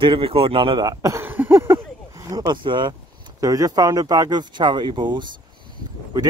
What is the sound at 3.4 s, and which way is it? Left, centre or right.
Speech, right.